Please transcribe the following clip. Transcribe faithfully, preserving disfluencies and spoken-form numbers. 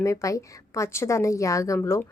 పై పచ్చదన యాగంలో.